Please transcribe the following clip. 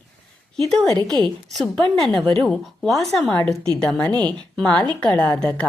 ಇದುವರೆಗೆ ಸುಬ್ಬಣ್ಣನವರು ವಾಸ ಮಾಡುತ್ತಿದ್ದ ಮನೆ ಮಾಲೀಕಳಾದ.